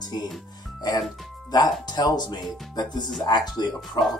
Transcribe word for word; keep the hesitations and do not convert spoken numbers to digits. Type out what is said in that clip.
And that tells me that this is actually a problem.